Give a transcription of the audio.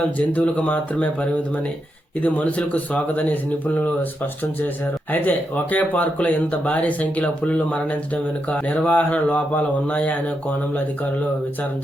జంతువులకు మాత్రమే పరిమితమని, ఇది మనుషులకు సోకదని నిపుణులు స్పష్టం చేశారు. అయితే ఒకే పార్కులో ఇంత భారీ సంఖ్యలో పులులు మరణించడం వెనుక నిర్వహణ లోపాలు ఉన్నాయా అనే కోణంలో అధికారులు విచారణ.